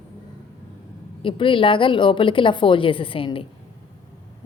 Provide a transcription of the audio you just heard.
ఇప్పుడు ఇలాగ లోపలికి ఇలా ఫోల్డ్ చేసేసేయండి.